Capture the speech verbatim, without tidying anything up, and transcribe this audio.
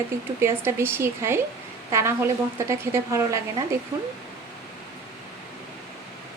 একটু পেঁয়াজটা বেশি খাই, তা না হলে ভর্তাটা খেতে ভালো লাগে না। দেখুন।